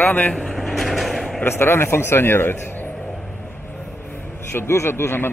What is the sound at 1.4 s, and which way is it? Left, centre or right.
A man's voice, left.